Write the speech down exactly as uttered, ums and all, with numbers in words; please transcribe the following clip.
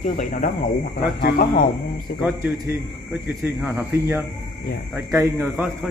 Chư vị nào đó ngụ hoặc là họ có hồn không sư phụ? Có chư thiên, có chư thiên hoặc là phi nhân. Dạ. Tại cây người có có.